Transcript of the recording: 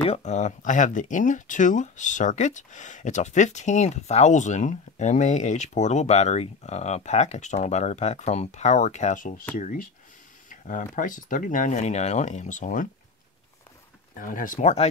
I have the Into Circuit. It's a 15,000 mAh portable battery pack, external battery pack from PowerCastle series. Price is $39.99 on Amazon. It has smart